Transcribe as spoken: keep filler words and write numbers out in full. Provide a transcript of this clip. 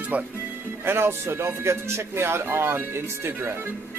Button. And also, don't forget to check me out on Instagram.